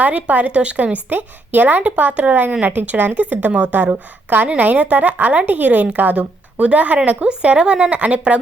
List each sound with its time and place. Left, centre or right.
0.0 s speech: right
1.1 s speech: right